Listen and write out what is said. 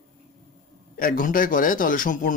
1 ঘন্টায় করে তাহলে সম্পূর্ণ।